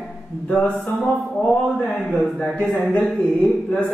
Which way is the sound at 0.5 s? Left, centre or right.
Centre.